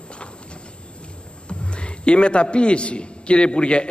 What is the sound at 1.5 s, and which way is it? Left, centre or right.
A man's voice, left.